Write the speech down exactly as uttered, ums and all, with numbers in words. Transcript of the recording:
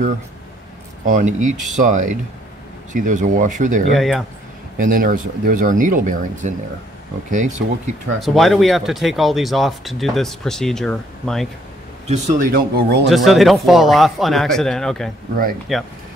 On each side. See, there's a washer there. Yeah, yeah. And then there's, there's our needle bearings in there. Okay, so we'll keep track of all So why do we have to those parts. take all these off to do this procedure, Mike? Just so they don't go rolling around the Just so they don't fall floor. off on Right. accident. Okay. Right. Yeah.